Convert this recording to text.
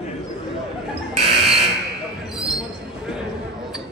(no speech)